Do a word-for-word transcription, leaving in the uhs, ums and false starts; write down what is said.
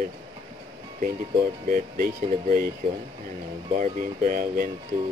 twenty-fourth birthday celebration. Ano, Barbie Imperial went to